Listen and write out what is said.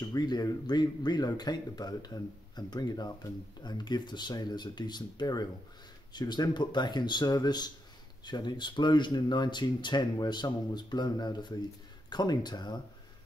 To relocate the boat and bring it up and give the sailors a decent burial. She was then put back in service. She had an explosion in 1910 where someone was blown out of the conning tower.